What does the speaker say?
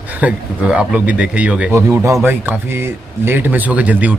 तो आप लोग भी देखे ही होंगे। वो अभी उठा हूँ भाई, काफ़ी लेट में सो के जल्दी उठा।